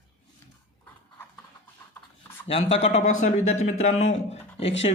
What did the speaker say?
यांचा cut off असेल विद्यार्थी मित्रांनो 100.